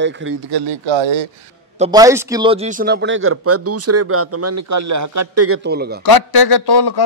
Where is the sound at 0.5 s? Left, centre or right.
Right.